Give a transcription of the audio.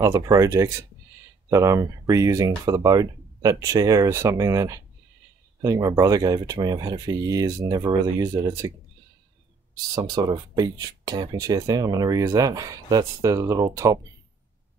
Other projects that I'm reusing for the boat. That chair is something that I think my brother gave it to me. I've had it for years and never really used it. It's some sort of beach camping chair thing. I'm going to reuse that. That's the little top.